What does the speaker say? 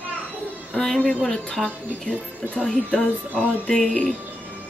I'm not even able to talk because that's all he does all day.